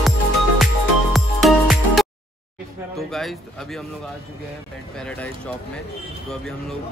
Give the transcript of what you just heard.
तो गाइस अभी हम लोग आ चुके हैं पेट पैराडाइज शॉप में। तो अभी हम लोग।